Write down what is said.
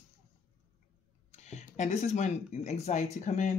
And this is when anxiety come in.